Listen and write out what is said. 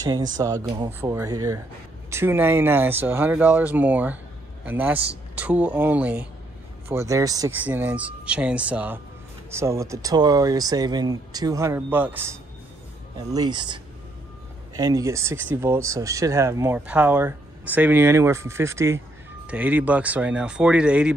Chainsaw going for here? $299, so $100 more, and that's tool only for their 16-inch chainsaw. So with the Toro, you're saving 200 bucks at least, and you get 60 volts, so it should have more power, saving you anywhere from 50 to 80 bucks right now, 40 to 80.